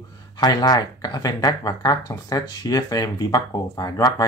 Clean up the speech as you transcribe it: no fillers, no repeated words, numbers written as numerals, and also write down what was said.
Highlight các advent deck và card trong set GSM V-Buckle và Dark.